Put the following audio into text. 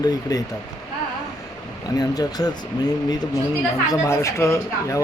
इकडे येतात. आणि आमच्या खरंच म्हणजे मी तर म्हणून आमचा महाराष्ट्र या.